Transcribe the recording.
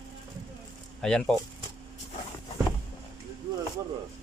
Ayan po.